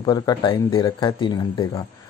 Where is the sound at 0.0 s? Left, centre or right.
Centre.